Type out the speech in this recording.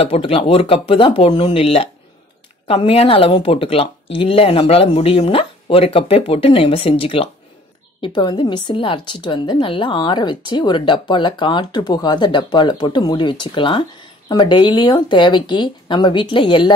போட்டுக்கலாம். ஒரு கப்பு தான் போடணும்னு இல்லை, கம்மியான அளவும் போட்டுக்கலாம். இல்லை நம்மளால் முடியும்னா ஒரு கப்பே போட்டு நம்ம செஞ்சுக்கலாம். இப்போ வந்து மிஷினில் அரைச்சிட்டு வந்து நல்லா ஆற வச்சு ஒரு டப்பாவில், காற்று போகாத டப்பாவில் போட்டு மூடி வச்சுக்கலாம். நம்ம டெய்லியும் தேவைக்கு நம்ம வீட்டில் எல்லா